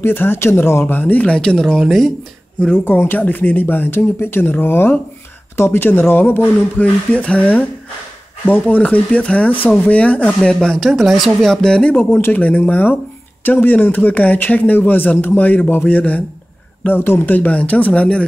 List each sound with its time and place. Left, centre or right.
0.0 s speech: left
0.9 s speech: left
1.3 s speech: centre
1.8 s speech: centre
2.8 s speech: left
6.8 s speech: left
10.5 s speech: centre
10.9 s speech: centre
12.3 s speech: left
16.8 s speech: left
17.3 s speech: left